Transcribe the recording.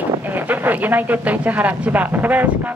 ジェフユナイテッド市原千葉小林監